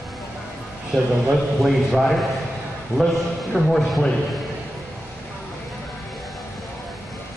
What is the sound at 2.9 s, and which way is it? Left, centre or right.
Speech, left.